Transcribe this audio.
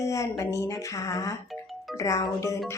อนๆวันนี้นะคะ เราเดิน